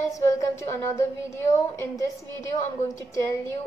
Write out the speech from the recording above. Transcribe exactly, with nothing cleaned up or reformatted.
Guys, welcome to another video. In this video I'm going to tell you